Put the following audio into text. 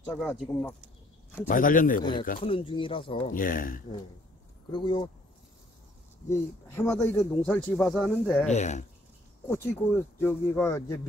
자가 지금 막 한참 많이 달렸네요, 보니까. 크는 중이라서. 예. 예. 그리고 요, 이 해마다 이런 농사를 지어봐서 하는데 예. 꽃이 그 저기가 이제.